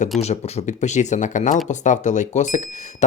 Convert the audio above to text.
Дуже прошу, підпишіться на канал, поставте лайкосик та